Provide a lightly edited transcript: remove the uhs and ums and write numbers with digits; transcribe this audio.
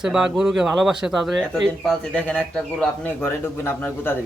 বা গরুকে ভালোবাসে তাদের এতদিন পালছে, দেখেন একটা গরু আপনি ঘরে ঢুকবেন আপনার গুতা দেবে।